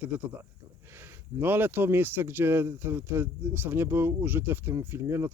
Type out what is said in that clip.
Wtedy to daje. No ale to miejsce, gdzie te ustawienia były użyte w tym filmie, no.